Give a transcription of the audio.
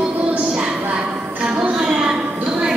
号車は籠原止まり。